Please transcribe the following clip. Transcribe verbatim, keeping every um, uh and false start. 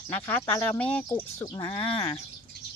นะคะตาละแม่กุสุมา